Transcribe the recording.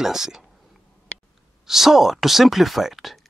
So, to simplify it,